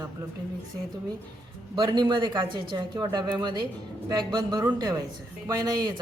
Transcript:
आपलं प्रीमिक्स हे तुम्ही बरणीमध्ये काचेच्या किंवा डब्यामध्ये पॅक बंद भरून ठेवायचं. एक महिना.